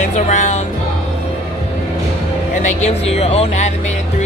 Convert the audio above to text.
Around, and that gives you your own animated